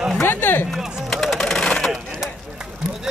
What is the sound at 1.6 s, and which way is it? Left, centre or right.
Wood, centre.